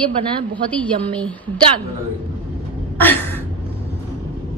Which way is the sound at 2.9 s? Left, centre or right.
Centre.